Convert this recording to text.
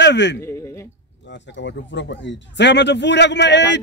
7. Saka matopfuura pa 8. Saka matopfuura kuma 8.